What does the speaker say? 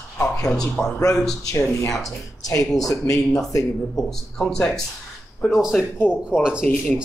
Archaeology by rote, churning out tables that mean nothing and reports of context, but also poor quality in